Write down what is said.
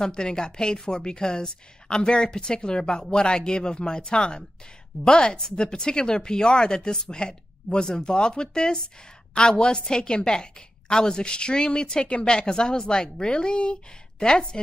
Something and got paid for it because I'm very particular about what I give of my time. But the particular PR that this was involved with this, I was taken back. I was extremely taken back because I was like, really? That's